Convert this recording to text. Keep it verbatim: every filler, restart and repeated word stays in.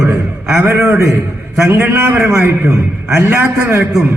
അവരോട് സംഘടനാപരമായിട്ടും അല്ലാത്ത നിലക്കും.